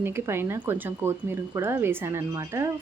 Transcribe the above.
దీనికి పైన కొంచెం కొత్తిమీర కూడా వేసాను అనమాట.